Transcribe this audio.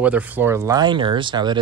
Weather floor liners. Now that